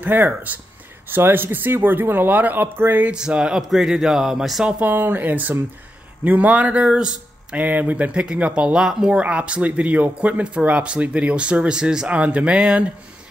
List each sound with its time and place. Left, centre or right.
0.0 s speech: right
3.1 s speech: centre
4.6 s speech: right
4.9 s speech: right; by 12.9 s centre